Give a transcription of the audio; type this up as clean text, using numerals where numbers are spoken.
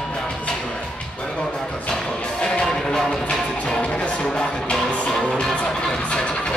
Down with a cigarette. When I go down, 'cause I go, yeah. And I gotta get it all with the takes a toll. I guess so rock and roll, so that's like such a.